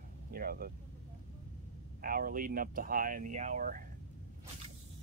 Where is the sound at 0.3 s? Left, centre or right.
Right.